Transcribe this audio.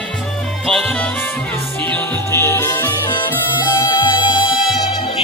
Pa' despreciarte.